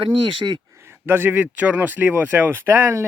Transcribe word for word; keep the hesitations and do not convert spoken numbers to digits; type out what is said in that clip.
Гарніший, навіть від чорносліву, це.